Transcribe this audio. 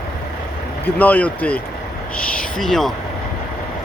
Gnoju ty, świnio.